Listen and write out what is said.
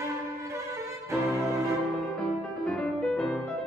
(no speech)